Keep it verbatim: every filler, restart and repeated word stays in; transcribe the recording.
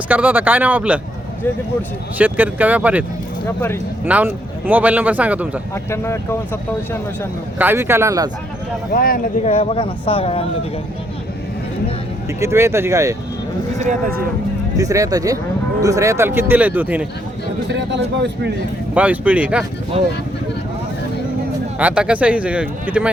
नमस्कार दादा, काय नाव आपलं? जयदीप गोडसे. शेतकरीत का व्यापारीत? व्यापारी. नाव, मोबाईल नंबर सांगा तुमचा. अठ्ठ्याण्णव एकावन्न सत्तावीस शहाण्णव शहाण्णव. काय विकायला आणला आज? गाय आणल्या ती गाय बघा ना, सहा गाय आणल्या ती गाय. ही किती वेळ येताची गाय आहे? दुसरी येताची आहे. तिसऱ्या येताची. दुसऱ्या येताला किती दिलंय दूध हिने? दुसऱ्या येताला बावीस पिळी. बावीस पिढी का? हो. आता कसं आहे हिचं? किती महिने?